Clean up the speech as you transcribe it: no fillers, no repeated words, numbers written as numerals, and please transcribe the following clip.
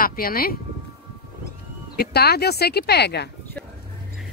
Tilápia, né? De tarde eu sei que pega.